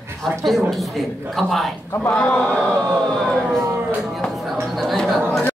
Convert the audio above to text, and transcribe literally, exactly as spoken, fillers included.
発展を期して乾杯。乾杯。